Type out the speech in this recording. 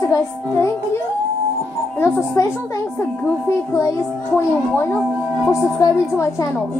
So guys, thank you. And also special thanks to Goofy Plays 21 for subscribing to my channel.